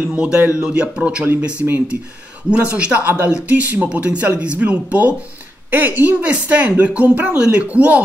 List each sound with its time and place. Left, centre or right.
0.0 s speech: centre